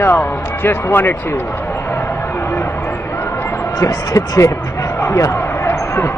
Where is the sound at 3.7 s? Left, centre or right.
Left.